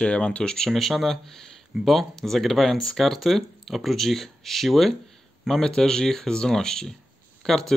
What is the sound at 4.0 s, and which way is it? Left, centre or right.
Speech, centre.